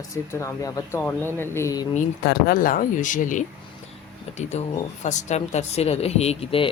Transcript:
ತರಿಸಿತ್ತು. ನಾವು ಯಾವತ್ತೂ ಆನ್ಲೈನಲ್ಲಿ ಮೀನು ತರಲ್ಲ ಯೂಶ್ವಲಿ, ಬಟ್ ಇದು ಫಸ್ಟ್ ಟೈಮ್ ತರಿಸಿರೋದು. ಹೇಗಿದೆ?